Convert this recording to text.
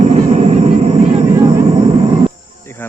এখানে।